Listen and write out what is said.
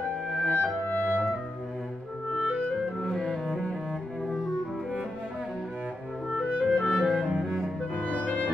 (no speech)